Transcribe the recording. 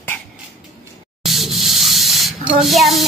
हो गया।